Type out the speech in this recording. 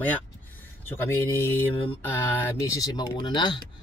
Maya. So kami ni Mrs. ay mauna na.